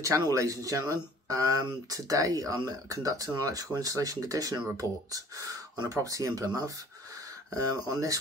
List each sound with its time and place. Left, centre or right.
0.2 s speech: right